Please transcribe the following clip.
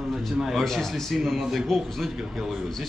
А вообще, если сильно надо иголку, знаете, как я ловил? Здесь.